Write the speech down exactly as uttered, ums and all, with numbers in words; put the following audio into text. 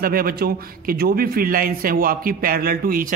है बच्चों कि जो भी फील्ड लाइंस हैं वो आपकी parallel to each.